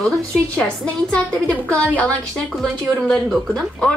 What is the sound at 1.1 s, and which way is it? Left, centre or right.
A woman's voice, centre.